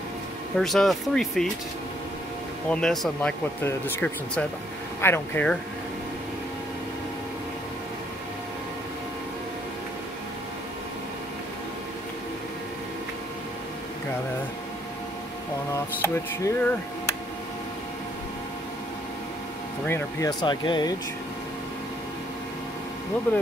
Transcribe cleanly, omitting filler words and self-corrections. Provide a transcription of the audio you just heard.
There's 3 feet on this, unlike what the description said. I don't care. Got a on-off switch here. 300 PSI gauge. A little bit